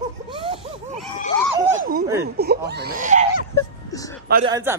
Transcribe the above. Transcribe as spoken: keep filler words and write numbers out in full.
ए of होइन। अनि अहिले चाहिँ।